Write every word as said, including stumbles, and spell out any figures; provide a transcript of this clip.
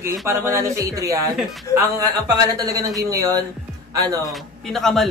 Game para manalo si Adrian. Ang ang pangalan talaga ng game ngayon, ano, Pinakamali.